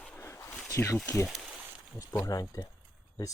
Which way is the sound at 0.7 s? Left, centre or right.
Left.